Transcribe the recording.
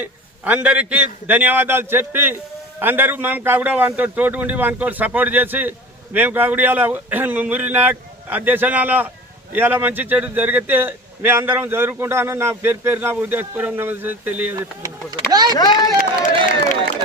అందరికీ ధన్యవాదాలు చెప్పి అందరూ మేము కాకుండా వానితో తోడు ఉండి వానితో సపోర్ట్ చేసి మేము కాకుండా ఇలా మురళీ నాయక్ అధ్యక్షనాల ఇలా మంచి చెడు జరిగితే మేము అందరం జరుపుకుంటాను. నా పేరు పేరు నా ఉద్దేశపూర్వకం నమస్తే తెలియజెప్తున్నాను.